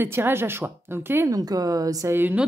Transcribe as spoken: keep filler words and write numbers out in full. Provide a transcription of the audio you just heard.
Des tirages à choix, ok? Donc euh, c'est une autre.